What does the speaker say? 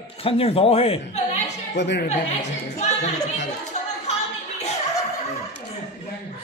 看镜头嘿。本来是抓马，给弄成了 comedy。